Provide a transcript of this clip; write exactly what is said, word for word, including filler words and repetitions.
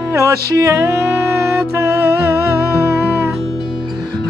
教えて。